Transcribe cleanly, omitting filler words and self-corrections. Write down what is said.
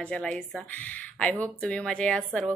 माझ्या लाईफचा. I hope तुम्ही माझ्या या सर्व.